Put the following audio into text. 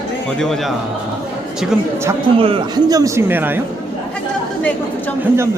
어디 보자. 지금 작품을 한 점씩 내나요? 한 점도 내고 두 점도. 한 점도.